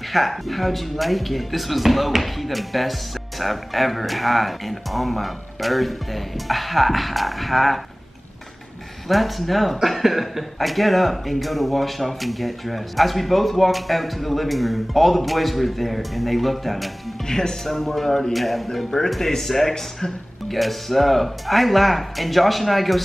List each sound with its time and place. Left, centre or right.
0.1 s speech: centre
9.1 s speech: centre
17.3 s speech: centre
17.6 s speech: centre